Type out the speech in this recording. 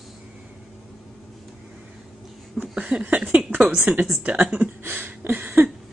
I think Bosun is done.